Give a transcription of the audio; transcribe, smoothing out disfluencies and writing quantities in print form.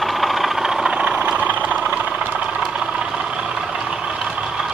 (no speech)